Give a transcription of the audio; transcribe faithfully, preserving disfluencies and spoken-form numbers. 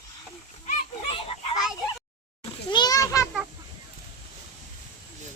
मी नाही खात.